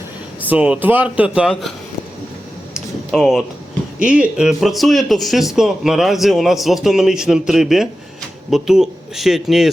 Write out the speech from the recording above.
Są otwarte, tak. От. I pracuje to wszystko na razie u nas w autonomicznym trybie, bo tu sieć nie jest.